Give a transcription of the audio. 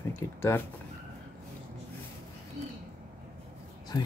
Make it dark. So